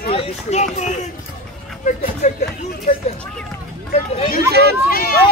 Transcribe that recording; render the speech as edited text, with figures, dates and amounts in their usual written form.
Take that, take that, take that. Take that.